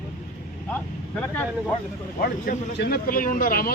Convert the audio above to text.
పిల్లకాయలు వాళ్ళు చిన్న పిల్లలు ఉండారు. ఆ.